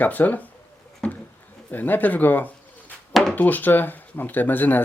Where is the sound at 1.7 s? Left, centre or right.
Left.